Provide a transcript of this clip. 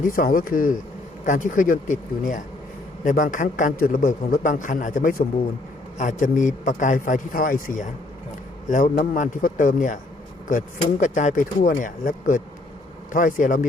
ที่สองก็คือการที่เครื่องยนต์ติดอยู่เนี่ย ในบางครั้งการจุดระเบิดของรถบางคันอาจจะไม่สมบูรณ์ อาจจะมีประกายไฟที่ท่อไอเสีย แล้วน้ำมันที่เขาเติมเนี่ยเกิดฟุ้งกระจายไปทั่วเนี่ยแล้วเกิด ท่อไอเสียเรามี